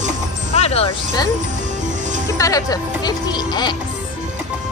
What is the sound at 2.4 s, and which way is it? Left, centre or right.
Speech, centre.